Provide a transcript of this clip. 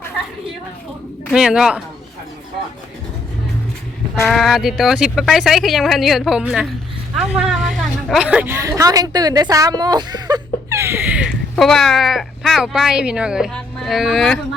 แม่นบ่ ปาติโตสิไปไสคือยังบ่ทันมีเหินผมนะ เอามา มาสั่ง โอ้ยเฮาแฮงตื่นแต่3 โมง เพราะว่าพาออกไปพี่น้องเอ้ยเออ